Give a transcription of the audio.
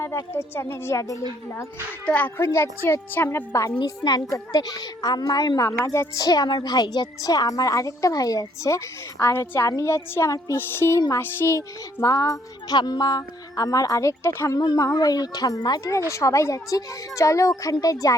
Back to channel Riya daily blog. তো এখন যাচ্ছি হচ্ছে আমরা বান্নি স্নান করতে। আমার মামা যাচ্ছে, আমার ভাই যাচ্ছে, আমার আরেকটা ভাই যাচ্ছে, আর হচ্ছে আমি যাচ্ছি, আমার পিসি, মাসি, মা, ঠাম্মা, আমার আরেকটা ঠাম্মা, মা বাড়ির ঠাম্মা, ঠিক আছে, সবাই যাচ্ছি। চলো ওখানটায় যাই।